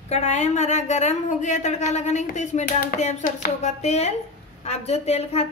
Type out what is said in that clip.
कढ़ाई हमारा गरम हो गया तड़का लगाने के, तो इसमें डालते हैं अब सरसों का तेल। आप जो तेल खाते